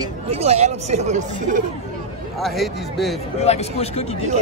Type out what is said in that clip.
You like Adam Sandler. I hate these bits, bro. You like a squish cookie, dickhead.